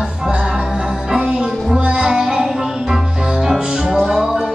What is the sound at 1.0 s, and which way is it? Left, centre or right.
Music, centre.